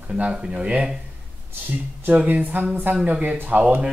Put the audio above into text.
그나 그녀의 지적인 상상력의 자원을.